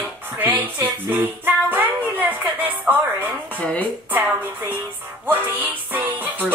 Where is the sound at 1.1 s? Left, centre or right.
Right.